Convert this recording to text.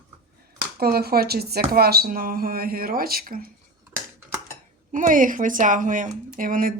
Коли хочеться квашеного огірочка, ми їх витягуємо, і вони